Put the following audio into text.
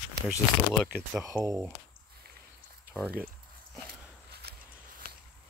There's just a look at the whole target.